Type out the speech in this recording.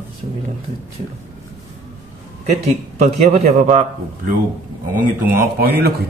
97. Oke, dibagi apa dia, Bapak? Goblok, aku ngitung apa ini lagi.